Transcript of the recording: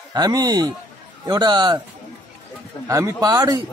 हामी पहाडी।